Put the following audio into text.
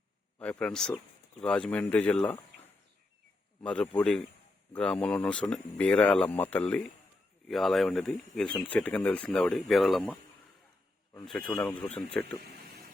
Hi friends, Rajahmundry జిల్లా మర్రిపూడి గ్రామంలో ఉన్న బీరాలమ్మ తల్లి ఈ ఆలయం అనేది. ఇది చిన్న చెట్టు కింద తెలిసింది ఆవిడ బీరాలమ్మ. రెండు చెట్టు ఉండాలి, చిన్న చెట్టు.